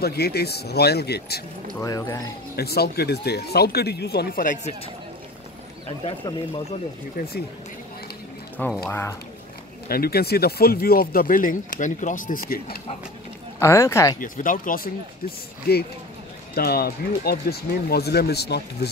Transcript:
The gate is Royal Gate. Royal Gate. And South Gate is there. South Gate is used only for exit. And that's the main mausoleum, you can see. Oh wow. And you can see the full view of the building when you cross this gate. Oh, okay. Yes, without crossing this gate, the view of this main mausoleum is not visible.